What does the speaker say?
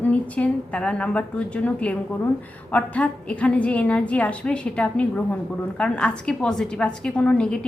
নিচ্ছেন তারা নাম্বার 2-র জন্য ক্লেম করুন। অর্থাৎ এখানে যে এনার্জি আসবে সেটা আপনি গ্রহণ করুন, কারণ আজকে পজিটিভ, আজকে কোনো নেগেটিভ।